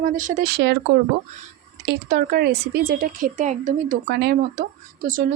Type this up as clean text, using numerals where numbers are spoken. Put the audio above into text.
তোমাদের সাথে শেয়ার করব এগ তড়কার রেসিপি, যেটা খেতে একদমই দোকানের মতো। তো চলুন।